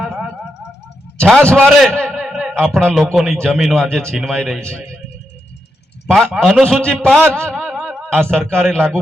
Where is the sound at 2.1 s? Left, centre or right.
Centre.